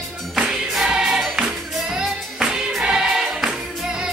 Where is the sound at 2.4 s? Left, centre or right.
Centre.